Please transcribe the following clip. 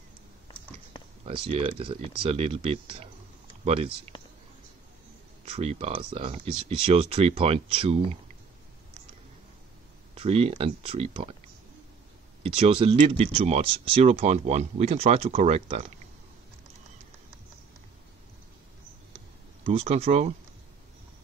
I see it's a little bit, but it's 3 bars there. It shows 3.2, 3 and 3 point. It shows a little bit too much, 0.1. We can try to correct that. Boost control.